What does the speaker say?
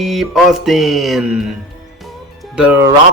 ฟออสติน The Rock.